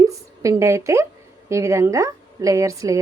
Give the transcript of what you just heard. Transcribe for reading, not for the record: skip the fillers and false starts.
పిండి అయితే ఈ విధంగా లేయర్స్.